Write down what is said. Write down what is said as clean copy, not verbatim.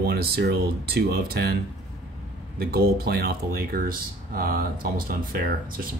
One is serial 2 of 10. The goal playing off the Lakers. It's almost unfair. It's just some